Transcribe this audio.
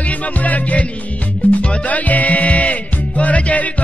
Momura kieni, motogie, koroche.